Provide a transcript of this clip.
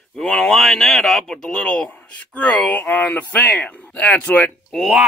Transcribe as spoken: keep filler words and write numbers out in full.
We want to line that up with the little screw on the fan. That's what locks.